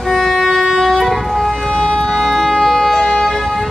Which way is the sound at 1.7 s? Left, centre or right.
Left.